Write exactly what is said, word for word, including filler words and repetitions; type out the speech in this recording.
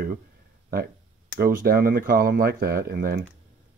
That goes down in the column like that, and then